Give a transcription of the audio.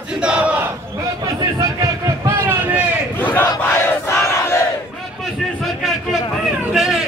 जिन्दाबाद। वापसी सरकारको पाराले दुःख पायो साराले। वापसी सरकारको पाराले।